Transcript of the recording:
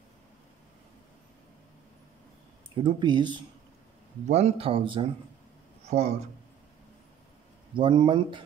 rupees 1000 for 1 month.